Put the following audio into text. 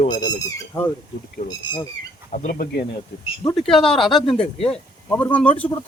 Viral ಆಗಿತ್ತು. ಹೌದು. ದುಡ್ಡು ಕೇಳೋದು. ಹೌದು. ಅದ್ರ ಬಗ್ಗೆ ಏನು ಹೇಳ್ತೀರಿ? ದುಡ್ಡು ಕೇಳ್ದವ್ರು ಅದ ರೀ, ಒಬ್ರಿಗೊಂದು ನೋಟಿಸ್ ಕೊಡ್ತಾರೆ.